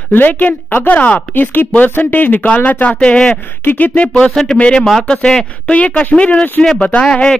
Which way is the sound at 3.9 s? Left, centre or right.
Left.